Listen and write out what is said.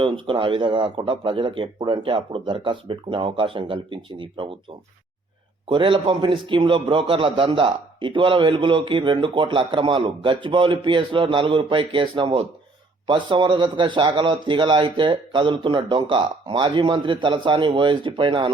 ఉంచుకుని ఆ విధంగా కాకుండా ప్రజలకు ఎప్పుడంటే అప్పుడు దరఖాస్తు పెట్టుకునే అవకాశం కల్పించింది ఈ ప్రభుత్వం. గొర్రెల పంపిణీ స్కీమ్లో బ్రోకర్ల దందా. ఇటీవల వెలుగులోకి 2 కోట్ల అక్రమాలు. గచ్చిబౌలి పిఎస్లో నలుగురిపై కేసు నమోదు. పశుసంవర్ధక శాఖలో తీగలాగితే కదులుతున్న డొంక. మాజీ మంత్రి తలసాని ఓఎస్డీ పైన.